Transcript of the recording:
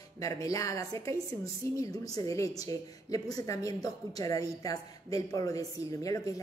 Mermeladas. Y acá hice un símil dulce de leche. Le puse también 2 cucharaditas del polvo de psyllium. Mirá lo que es.